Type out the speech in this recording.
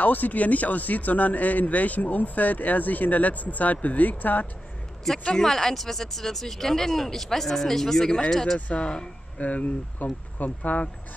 Aussieht, wie er nicht aussieht, sondern in welchem Umfeld er sich in der letzten Zeit bewegt hat. Sag doch mal ein, zwei Sätze dazu. Ich kenne den, ich weiß das nicht, was er Jürgen gemacht hat. Elsässer, kompakt.